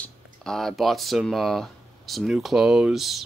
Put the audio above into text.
I bought some new clothes.